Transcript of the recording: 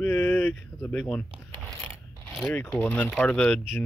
Big. That's a big one. Very cool. And then part of a